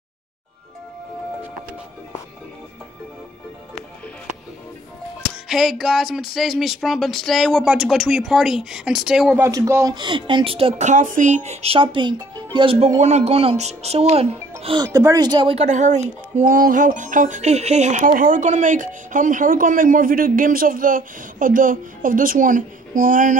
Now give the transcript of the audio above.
Hey guys, I'm today's me Sprung, but today we're about to go to a party, and today we're about to go into the coffee shopping. Yes, but we're not going up. So what? The battery's dead. We gotta hurry. Well, how are we gonna make more video games of this one? Well, I don't know.